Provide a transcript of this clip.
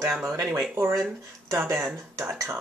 Download. Anyway, orendaben.com.